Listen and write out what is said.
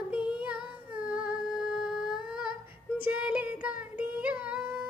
पिया जलदा दिया।